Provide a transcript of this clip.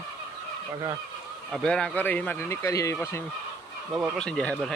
પાછા આ ભેરા કરે એમાંથી નીકળીએ, પછી બપોર પછી જાય બધા.